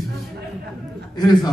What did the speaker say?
It is.